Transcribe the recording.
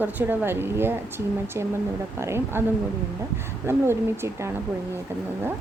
കുറച്ചുകൂടെ വലിയ ചീമച്ചേമ്പെന്നിവിടെ പറയും, അതും കൂടിയുണ്ട്. നമ്മൾ ഒരുമിച്ചിട്ടാണ് പുഴുങ്ങിയേക്കുന്നത്.